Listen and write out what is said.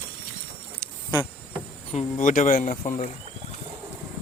হ্যাঁ, বুঝতে পারেন না ফোন ধরে।